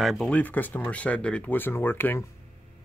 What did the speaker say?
I believe customer said that it wasn't working.